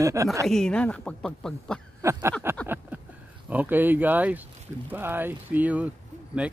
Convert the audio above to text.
Nakahina, nakapagpagpag pa. Okay guys, goodbye. See you.